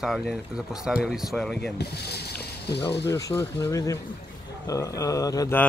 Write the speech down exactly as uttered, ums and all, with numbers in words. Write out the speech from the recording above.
zapostavili svoje legende. Ja ovde još uvek ne vidim redare.